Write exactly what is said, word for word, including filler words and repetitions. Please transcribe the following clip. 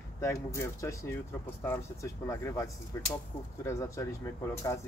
Tak jak mówiłem wcześniej, jutro postaram się coś ponagrywać z wykopków, które zaczęliśmy kolokazji.